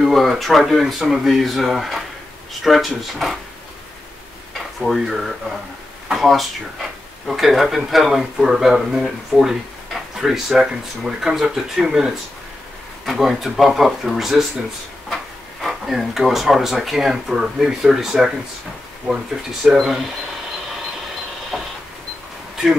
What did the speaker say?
Try doing some of these stretches for your posture. Okay, I've been pedaling for about a minute and 43 seconds, and when it comes up to 2 minutes, I'm going to bump up the resistance and go as hard as I can for maybe 30 seconds. 1:57, 2